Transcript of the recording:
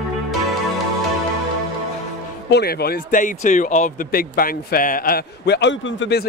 Morning everyone, it's day two of the Big Bang Fair. We're open for business.